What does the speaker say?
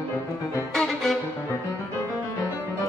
(no speech)